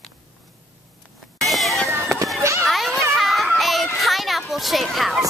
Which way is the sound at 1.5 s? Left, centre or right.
Centre.